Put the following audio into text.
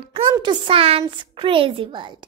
Welcome to Sans Crazy World.